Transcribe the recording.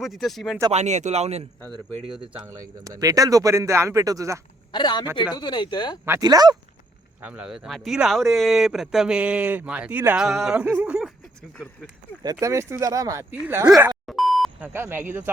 तिथं सिमेंटचं पाणी आहे, तो लावून ये. थांब जरा, पेट घेऊ ते चांगला एकदम. पेटल तोपर्यंत आम्ही पेटवतो, जा. अरे आम्ही मातीला. पेटवतो ना इथं. माती लाव. थांब लावे, थांब. माती लाव रे प्रथमेश, माती लाव. प्रथमेश, तू जरा माती लाव. हा का मॅगीचं.